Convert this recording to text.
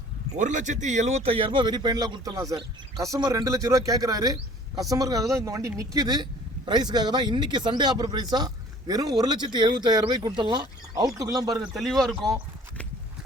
1,75,000 ரூபாய் வெரி ஃபைனலாக கொடுத்துடலாம் சார். கஸ்டமர் 2 லட்ச ரூபா கேட்குறாரு. கஸ்டமருக்காக தான் இந்த வண்டி நிற்கிது. ப்ரைஸ்க்காக தான். இன்றைக்கி சண்டே ஆஃபர் ப்ரைஸாக வெறும் 1,75,000 ரூபாய்க்கு கொடுத்துடலாம். அவுட்லுக்கெல்லாம் பாருங்கள், தெளிவாக இருக்கும்.